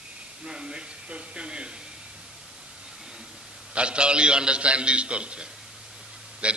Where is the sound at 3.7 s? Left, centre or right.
Right.